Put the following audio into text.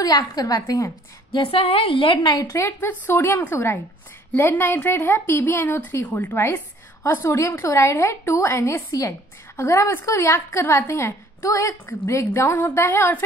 React करवाते हैं, जैसा है lead nitrate with sodium chloride. Lead nitrate है PbNO3 whole twice और सोडियम क्लोराइड है 2NaCl। अगर हम इसको रिएक्ट करवाते हैं तो एक ब्रेकडाउन होता है और फिर